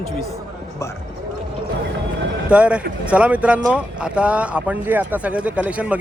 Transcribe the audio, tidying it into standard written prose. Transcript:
25. बरं, तर चला मित्रांनो, आता आपण जे आता सगळे जे कलेक्शन.